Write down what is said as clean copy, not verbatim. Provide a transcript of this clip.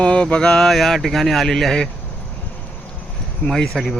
बघा, या ठिकाणी आलेली आहे म्हैस आली.